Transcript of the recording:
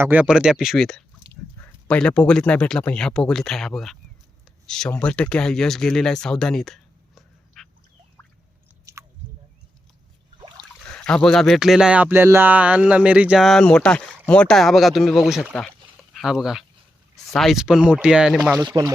टाकूया परत या पिशवीत. पहिल्या पोगोलीत नाही भेटला, पण ह्या पोगोलीत आहे. हा बघा, 100% आहे. यश गेलेला आहे सावधानीत. हा बघा, भेटलेला आहे आपल्याला. अण्णा मेरी जान, मोठा मोठा आहे. हा बघा, तुम्ही बघू शकता. हा बघा, साईज पण मोठी आहे आणि माणूस पण.